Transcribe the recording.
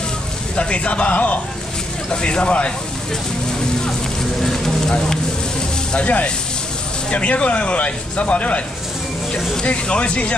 来第3百吼，来第3百来，来，来这来，这面过来无来，300了来，这两位试一下。